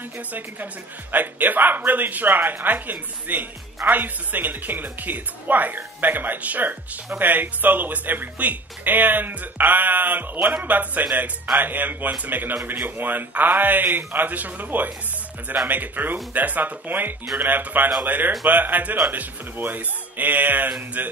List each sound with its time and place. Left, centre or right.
1.1 s speech: right